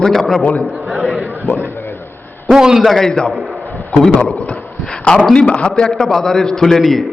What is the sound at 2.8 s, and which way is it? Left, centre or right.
Speech, centre.